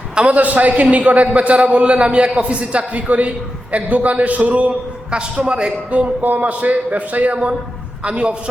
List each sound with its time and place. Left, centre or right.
0.1 s a man's voice: right